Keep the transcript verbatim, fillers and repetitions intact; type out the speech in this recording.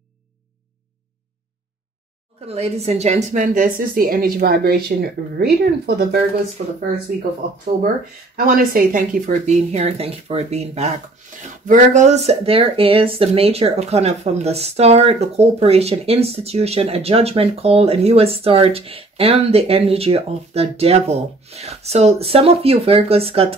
Welcome, ladies and gentlemen. This is the energy vibration reading for the Virgos for the first week of October. I want to say thank you for being here. Thank you for being back. Virgos, there is the major arcana from the start, the corporation, institution, a judgment call, a new start, and the energy of the devil. So some of you Virgos got